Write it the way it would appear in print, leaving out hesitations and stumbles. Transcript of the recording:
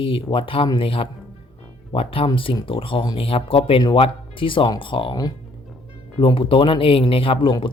วัดถ้ำนะครับ วัดถ้ำสิงโตทองนะครับ ก็เป็นวัดที่2ของ หลวงปู่โตนั่นเองนะครับหลวงปู่